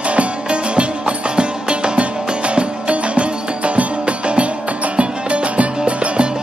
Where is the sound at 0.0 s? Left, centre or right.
Right.